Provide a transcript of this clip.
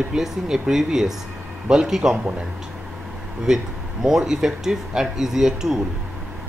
Replacing a previous bulky component with more effective and easier tool.